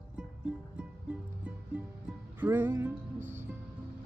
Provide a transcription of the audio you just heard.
Prince.